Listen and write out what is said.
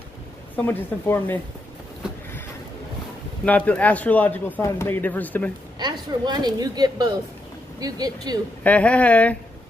Someone just informed me. Not the astrological signs make a difference to me. Ask for one and you get both. You get two. Hey, hey, hey.